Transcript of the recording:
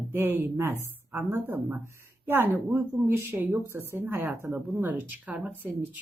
Değmez. Anladın mı? Yani uygun bir şey yoksa senin hayatına bunları çıkarmak senin için.